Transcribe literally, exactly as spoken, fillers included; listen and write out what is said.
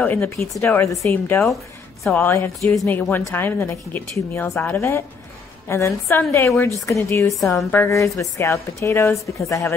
And the pizza dough are the same dough, so all I have to do is make it one time and then I can get two meals out of it. And then Sunday, we're just gonna do some burgers with scalloped potatoes because I have a